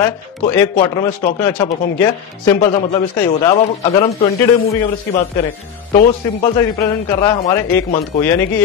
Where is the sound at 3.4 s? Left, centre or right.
Centre.